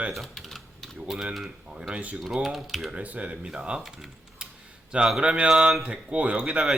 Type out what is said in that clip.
요거는 이런 식으로 부여를 했어야 됩니다. 자, 그러면 됐고 여기다가.